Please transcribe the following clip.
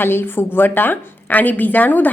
खालील फुगवटा आणि बीजाणू.